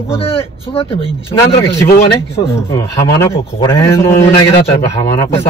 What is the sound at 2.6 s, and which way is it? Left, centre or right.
A man's voice, centre.